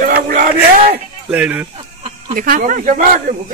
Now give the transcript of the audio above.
देखा।